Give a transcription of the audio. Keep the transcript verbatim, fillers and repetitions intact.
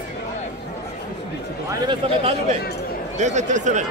Айде бе, за медали, бе! Влезете се, бе!